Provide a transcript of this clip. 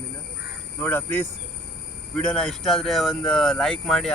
ನೋಡ, ಪ್ಲೀಸ್ ವಿಡಿಯೋನ ಇಷ್ಟ ಆದರೆ ಒಂದು ಲೈಕ್ ಮಾಡಿ.